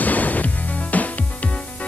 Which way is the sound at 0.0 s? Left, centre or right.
Left.